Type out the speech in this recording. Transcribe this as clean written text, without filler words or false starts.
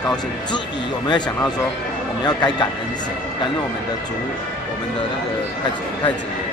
高兴之余，我们要想到说，我们要该感恩谁？感恩我们的主，我们的那个太子爷。